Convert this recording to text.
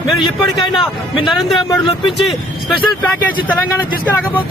మీరు ఇప్పటికైనా మీ నరేంద్ర మోడీ ఒప్పించి స్పెషల్ ప్యాకేజీ తెలంగాణ తీసుకురాకపోతే.